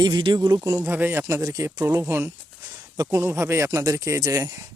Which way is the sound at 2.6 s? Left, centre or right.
Right.